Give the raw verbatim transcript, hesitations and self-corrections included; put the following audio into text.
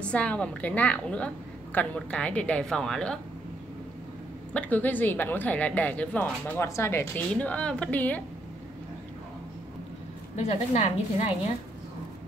Dao và một cái nạo nữa, cần một cái để để vỏ nữa. Bất cứ cái gì bạn có thể là để cái vỏ mà gọt ra để tí nữa vứt đi ấy. Bây giờ cách làm như thế này nhé.